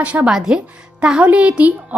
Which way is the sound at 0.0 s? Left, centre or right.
Right.